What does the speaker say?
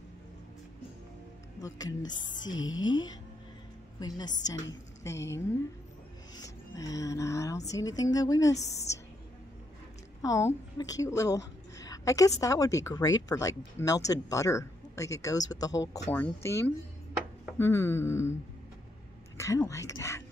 Looking to see if we missed anything. And I don't see anything that we missed. Oh, what a cute little, I guess that would be great for like melted butter. Like it goes with the whole corn theme. I kind of like that.